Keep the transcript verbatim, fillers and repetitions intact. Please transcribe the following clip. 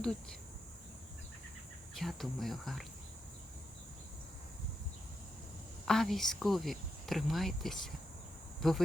Будуть, я думаю, гарні. А військові, тримайтеся, бо ви.